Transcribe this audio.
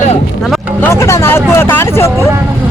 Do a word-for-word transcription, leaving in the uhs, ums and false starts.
നോക്കടാ, കാണിച്ചു നോക്കൂ.